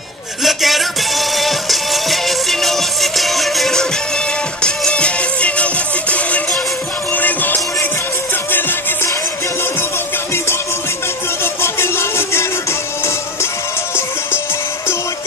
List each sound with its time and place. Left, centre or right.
0.4 s music: centre
4.6 s music: centre; by 8.7 s left
11.4 s music: left